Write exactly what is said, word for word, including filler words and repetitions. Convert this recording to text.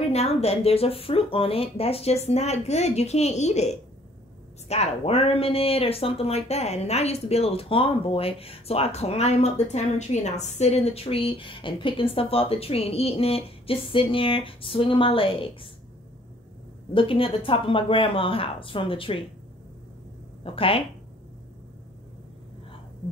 Now and then there's a fruit on it that's just not good. You can't eat it. It's got a worm in it or something like that. And I used to be a little tomboy, so I climb up the tamarind tree and I sit in the tree and picking stuff off the tree and eating it, just sitting there swinging my legs, looking at the top of my grandma's house from the tree. Okay?